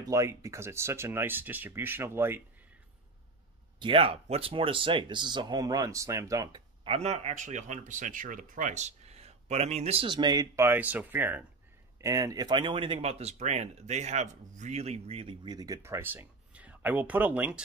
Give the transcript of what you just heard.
Light because it's such a nice distribution of light. Yeah, what's more to say? This is a home run, slam dunk. I'm not actually 100% sure of the price, but I mean, this is made by Sofirn. And if I know anything about this brand, they have really, really, really good pricing. I will put a link.